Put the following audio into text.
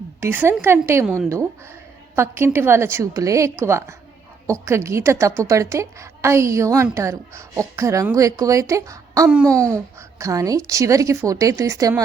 Design కంటే ముందు పక్కింటి వాళ్ళ చూపులే ఎక్కువ. ఒక్క గీత తప్పు పడితే అయ్యో అంటారు, ఒక్క రంగు ఎక్కువైతే అమ్మో. కానీ చివరికి ఫోటో తీస్తే.